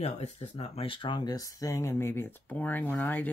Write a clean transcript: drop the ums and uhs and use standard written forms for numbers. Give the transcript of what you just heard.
It's just not my strongest thing, and maybe it's boring when I do.